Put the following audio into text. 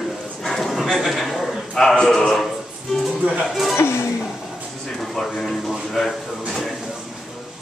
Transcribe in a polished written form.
Is this even plugged in anymore? Did I totally change that?